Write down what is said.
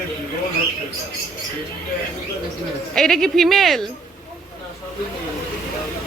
এটা কি ফিমেল?